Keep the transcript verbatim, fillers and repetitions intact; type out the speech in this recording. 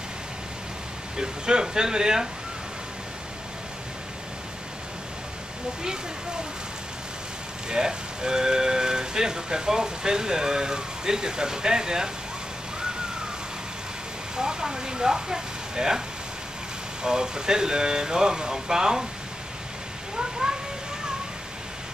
Vil du forsøge at fortælle, hvad det er? Mobiltelefon. Ja. Øh, se om du kan prøve at fortælle, øh, hvilket fabrikat det er. Forekommer det en Nokia? Ja. Og fortælle øh, noget om, om farven.